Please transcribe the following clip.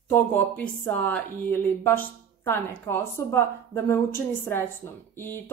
tog opisa ili baš ta neka osoba da me učini srećnom. I to